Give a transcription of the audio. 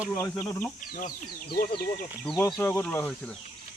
ৰোৱা হৈছিলে ন ধুনু? 2 বছৰ আগত ৰোৱা হৈছিলে।